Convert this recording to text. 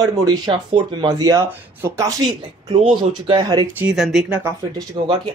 Third में Orissa, fourth में माजिया। सो काफी लाइक क्लोज हो चुका है हर एक चीज एंड देखना काफी इंटरेस्टिंग होगा कि